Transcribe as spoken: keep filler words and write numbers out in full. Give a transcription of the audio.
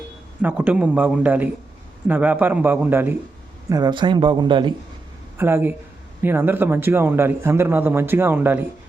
నా కుటుంబం బాగుండాలి, నా వ్యాపారం బాగుండాలి, నా వ్యవసాయం బాగుండాలి, అలాగే నేను అందరితో మంచిగా ఉండాలి, అందరు నాతో మంచిగా ఉండాలి.